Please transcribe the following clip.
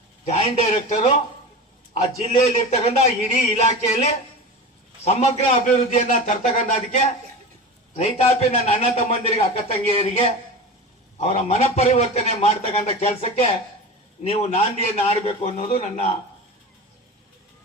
Joint director ಆ ಜಿಲ್ಲೆಯಲ್ಲಿ ಇರ್ತಕ್ಕಂಥ ಇಡೀ ಇಲಾಖೆಯಲ್ಲಿ ಸಮಗ್ರ ಅಭಿವೃದ್ಧಿಯನ್ನ ತರ್ತಕ್ಕಂಥದಕ್ಕೆ ರೈತಾಪಿ ನನ್ನ ಅಣ್ಣ ತಮ್ಮಂದಿರಿಗೆ, ಅಕ್ಕ ತಂಗಿಯರಿಗೆ ಅವರ ಮನ ಪರಿವರ್ತನೆ ಮಾಡ್ತಕ್ಕಂಥ ಕೆಲಸಕ್ಕೆ ನೀವು ನಾಂದಿಯನ್ನು ಆಡಬೇಕು ಅನ್ನೋದು ನನ್ನ.